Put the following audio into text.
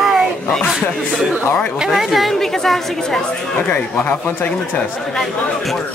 Oh. All right. Well, thank you. Am I done? Because I have to take a test. Okay. Well, have fun taking the test. Bye.